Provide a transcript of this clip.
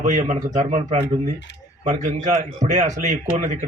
మనకు thermal plant ఉంది. మనకు ఇంకా ఇప్పుడే అసలే ఎక్కువ ఉన్నది ఇక్కడ.